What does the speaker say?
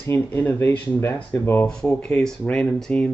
Innovation Basketball, full case, random team.